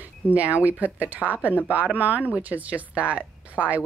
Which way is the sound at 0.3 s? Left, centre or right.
Right.